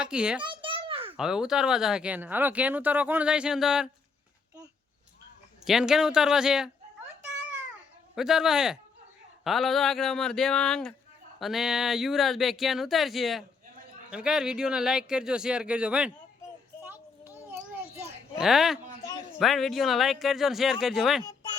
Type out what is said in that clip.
બાકી છે. હવે ઉતારવા જાય can. Hello, can ઉતારવા કોણ જાય છે અંદર? Can can ઉતારવા છે? ઉતારવા હે. હાલો, તો આગળ અમારે દેવાંગ અને યુવરાજ બે કેન ઉતારશે. એમ કે વિડીયોને લાઈક કરજો, શેર કરજો ભાઈ. હે ભાઈ, વિડીયોને લાઈક કરજો ને શેર કરજો ભાઈ.